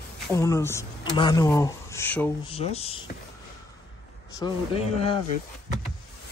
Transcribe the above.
Owner's manual shows us. So there you have it.